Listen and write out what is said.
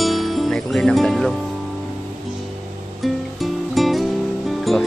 Này cũng đi Nam Định luôn. Rồi.